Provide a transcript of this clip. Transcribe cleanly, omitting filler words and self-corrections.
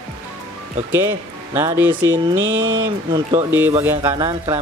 Oke, nah di sini untuk di bagian kanan kalian